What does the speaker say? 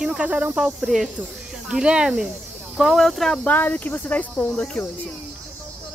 No Casarão Pau Preto. Guilherme, qual é o trabalho que você está expondo aqui hoje?